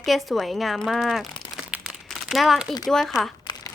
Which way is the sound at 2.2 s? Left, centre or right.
Centre.